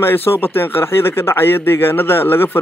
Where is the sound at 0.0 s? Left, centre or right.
Left.